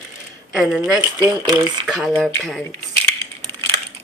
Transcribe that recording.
And the next thing is color pens.